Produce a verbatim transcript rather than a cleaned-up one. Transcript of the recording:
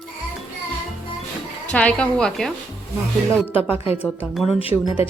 चाय का हुआ क्या? नकुलला उत्तप्पा खायचा होता म्हणून शिवने त्याच्या.